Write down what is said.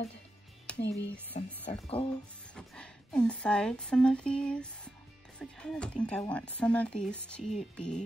Maybe some circles inside some of these, because I kind of think I want some of these to be